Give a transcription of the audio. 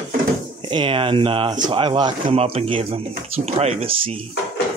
And so I locked them up and gave them some privacy.